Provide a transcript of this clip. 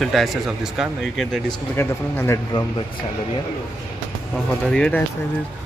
Tire size of this car. Now you get the disc brake at the front and the drum brakes at the rear. Now for the rear tire sizes,